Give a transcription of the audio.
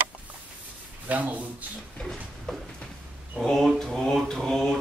זה המהות. Rot, rot, rot.